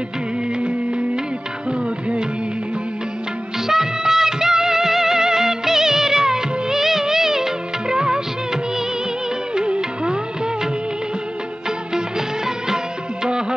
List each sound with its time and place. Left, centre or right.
0.6 s music: right
3.6 s music: centre
9.6 s music of bollywood: right
12.4 s music of bollywood: right